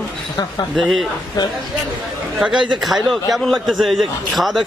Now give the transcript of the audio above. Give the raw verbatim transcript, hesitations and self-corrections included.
দেখি কাকা, এই যে খাইলো কেমন লাগতেছে? এই যে খাওয়া দাওয়া।